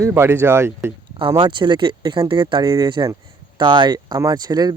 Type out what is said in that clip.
বাড়ি যাই। আমার ছেলেকে এখান থেকে তাড়িয়ে দিয়েছেন, তাই আমার ছেলের।